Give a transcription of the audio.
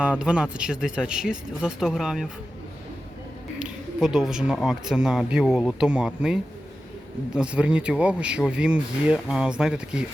12,66 за 100 грамів. Подовжена акція на біолу томатний. Зверніть увагу, що він є, знаєте, такий.